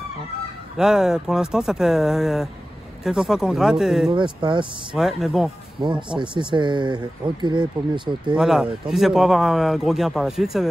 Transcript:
Là, pour l'instant, ça fait quelques fois qu'on gratte. Une mauvaise passe. Ouais, mais bon. Bon, si c'est reculé pour mieux sauter. Voilà. Si c'est pour avoir un gros gain par la suite, ça.